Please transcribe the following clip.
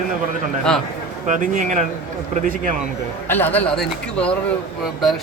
എന്ന് പറഞ്ഞിട്ടുണ്ടായിരുന്നു. അപ്പൊ അതിനി എങ്ങനെ പ്രതീക്ഷിക്കാമോ നമുക്ക്? അല്ല, അതല്ല, അത് എനിക്ക് വേറൊരു ഡയറക്ഷൻ.